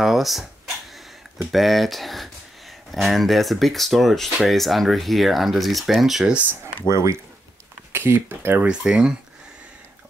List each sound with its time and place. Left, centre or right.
0.0 s dog: centre
1.5 s speech: centre
6.9 s speech: right
7.9 s speech: right
8.6 s speech: centre